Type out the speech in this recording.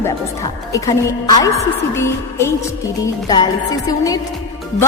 ব্যবস্থা। এখানে ICCD, HDD, dialysis unit.